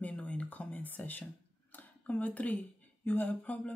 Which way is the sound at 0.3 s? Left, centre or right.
Left.